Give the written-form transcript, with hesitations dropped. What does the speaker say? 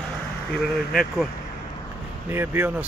Ili neko nije bio na